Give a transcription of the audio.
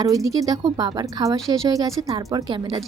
আর ওইদিকে দেখো বাবার খাওয়া শেষ হয়ে গেছে, তারপর ক্যামেরা।